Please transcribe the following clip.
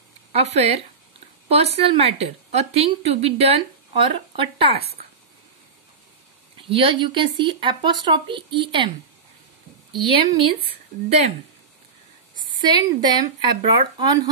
Affair, personal matter, a thing to be done or a task. Here you can see apostrophe EM. EM means them. Send them abroad on